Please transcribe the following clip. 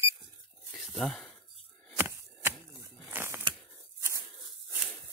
Aquí está.